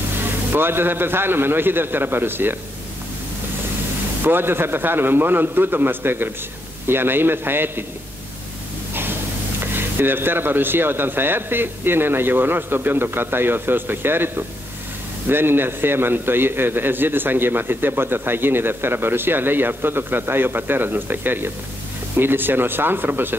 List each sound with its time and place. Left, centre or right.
0.5 s a man's voice: right
4.2 s a man's voice: right
9.8 s a man's voice: right